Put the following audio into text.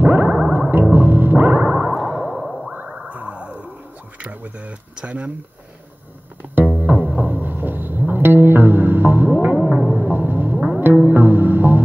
So if we try it with a 10M.